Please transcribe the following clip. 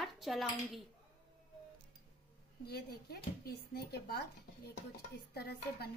चलाऊंगी। ये देखिए, पीसने के बाद ये कुछ इस तरह से बन।